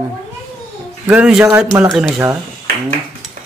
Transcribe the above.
Ganun siya kahit malaki na siya.